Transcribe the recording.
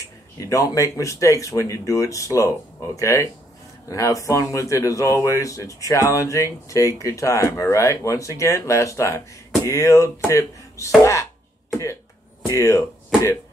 You don't make mistakes when you do it slow, okay? And have fun with it as always. It's challenging. Take your time, all right? Once again, last time. Heel, tip, slap, tip, heel, tip.